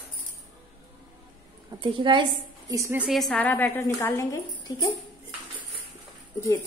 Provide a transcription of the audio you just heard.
अब देखिए गाइस, इसमें से ये सारा बैटर निकाल लेंगे, ठीक है। ये।